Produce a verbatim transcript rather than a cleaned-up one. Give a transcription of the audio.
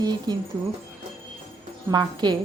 কিন্তু মাকে।